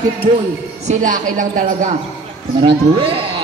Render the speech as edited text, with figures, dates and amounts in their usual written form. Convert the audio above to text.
Basketball, sila kailang talaga. Tumaran.